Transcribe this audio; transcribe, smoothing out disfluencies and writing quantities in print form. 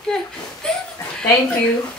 Thank you.